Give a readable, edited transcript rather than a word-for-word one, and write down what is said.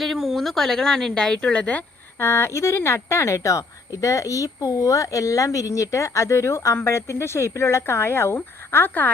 ഒരു 3 കൊലകളാണ് ഉണ്ടായിട്ടുള്ളത്. ഇതൊരു നട്ടാണ് കേട്ടോ. ഇത് ഈ പൂവ് എല്ലാം വിരിഞ്ഞിട്ട് അതൊരു അമ്പഴത്തിന്റെ ഷേപ്പിലുള്ള കായാവും. ആ കായ.